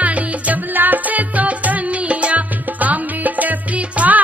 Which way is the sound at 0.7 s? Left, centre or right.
Right.